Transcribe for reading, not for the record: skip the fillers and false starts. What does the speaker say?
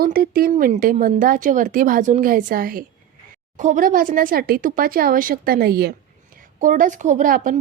2 ते 3 मिनिटे मंद आचेवरती भाजून घ्यायचं आहे. खोबरं भाजण्यासाठी तुपाची आवश्यकता नाही आहे. कोरडंच खोबरं आपण.